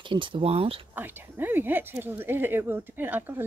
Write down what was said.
Into the wild? I don't know yet. It will depend. I've got a